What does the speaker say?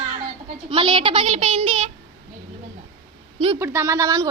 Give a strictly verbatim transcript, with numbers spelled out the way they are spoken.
మళ్ళీ ఏట పగిలిపోయింది? నువ్వు ఇప్పుడు దమా దమాని.